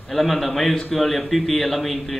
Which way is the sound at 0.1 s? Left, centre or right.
Centre.